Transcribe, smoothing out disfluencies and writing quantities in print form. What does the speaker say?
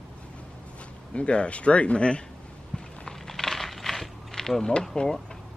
Them guys straight, man. For the most part.